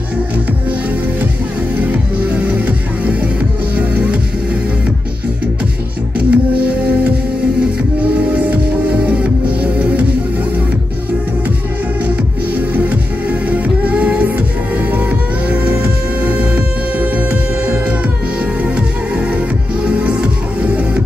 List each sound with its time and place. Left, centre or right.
1.8 s music: right
6.1 s music: centre
12.5 s music: right